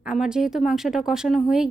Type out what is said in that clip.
আমার যেহেতু মাংসটা কষানো হয়ে